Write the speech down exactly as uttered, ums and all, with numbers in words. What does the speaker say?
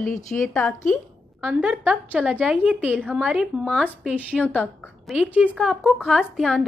लीजिए ताकि अंदर तक चला जाए ये तेल हमारे मांसपेशियों तक। एक चीज़ का आपको खास ध्यान।